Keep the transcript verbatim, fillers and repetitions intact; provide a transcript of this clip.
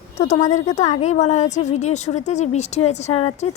তো তোমাদেরকে তো আগেই বলা হয়েছে ভিডিও শুরুতে যে বৃষ্টি হয়েছে সারা রাত্রি।